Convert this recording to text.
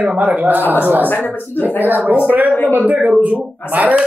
મારા ક્લાસમાં. હું પ્રયત્ન બધે કરું છું. મારે.